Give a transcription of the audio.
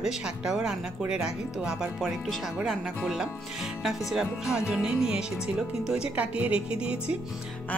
শাকটাও রান্না করে রাখি। তো আবার পরে একটু শাকও রান্না করলাম, নাফিসের আব্বু খাওয়ার জন্যই নিয়ে এসেছিল, কিন্তু ওই যে কাটিয়ে রেখে দিয়েছি। আর